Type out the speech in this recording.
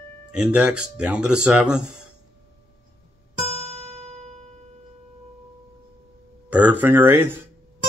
Index down to the seventh. Bird finger eighth.